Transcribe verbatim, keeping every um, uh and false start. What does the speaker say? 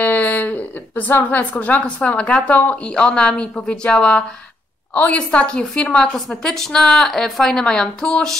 Zaczęłam rozmawiać z koleżanką swoją Agatą i ona mi powiedziała: o, jest taka firma kosmetyczna, fajne mają tusz.